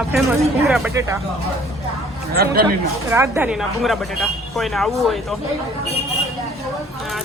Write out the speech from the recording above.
Famous ભૂંગળા બટેટા. રાજધાનીના ભૂંગળા બટેટા, કોઈને આવવું હોય તો. આ.